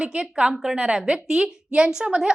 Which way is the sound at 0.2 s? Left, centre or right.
Centre.